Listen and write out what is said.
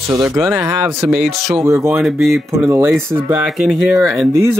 So they're gonna have some age to. We're going to be putting the laces back in here, and these